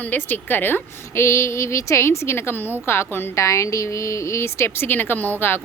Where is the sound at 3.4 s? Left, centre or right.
Left.